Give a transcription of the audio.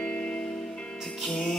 To keep.